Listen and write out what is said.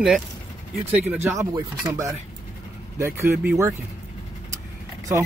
That you're taking a job away from somebody that could be working. So